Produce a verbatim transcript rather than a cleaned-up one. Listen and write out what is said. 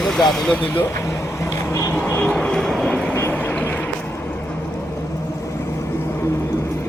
যা নিল নিল।